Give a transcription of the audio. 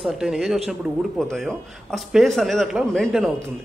Certain age వచ్చినప్పుడు ఊడిపోతాయో ఆ space అనేది అట్లా మెయింటైన్ అవుతుంది.